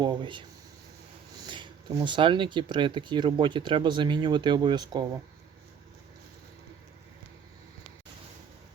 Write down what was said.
Тому сальники при такій роботі треба замінювати обов'язково.